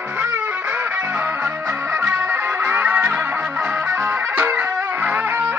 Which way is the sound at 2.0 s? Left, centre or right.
Right.